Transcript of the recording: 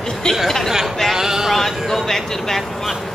You got to go back and front, go back to the back of the line.